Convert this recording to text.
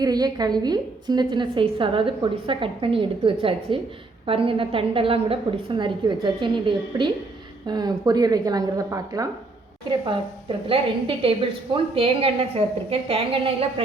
கீரையை கழுவி சின்ன சின்ன சைஸ், அதாவது பொடிசாக கட் பண்ணி எடுத்து வச்சாச்சு. பாருங்கள், இந்த தண்டெல்லாம் கூட பொடிசாக நறுக்கி வச்சாச்சு. இனி இதை எப்படி பொரியல் வைக்கலாங்கிறத பார்க்கலாம். கீரை பாத்திரத்தில் 2 டேபிள் ஸ்பூன் தேங்காய் எண்ணெய் சேர்த்துருக்கேன். தேங்காய் எண்ணெயில் ஃப்ரை.